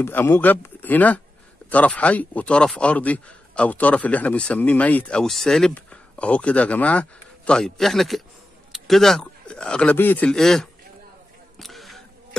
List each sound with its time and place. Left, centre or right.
0.0 s speech: centre
11.5 s single-lens reflex camera: centre